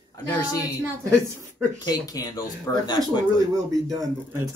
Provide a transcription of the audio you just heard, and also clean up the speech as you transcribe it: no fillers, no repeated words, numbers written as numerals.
I've never seen cake candles burn that quickly. One really will be done before.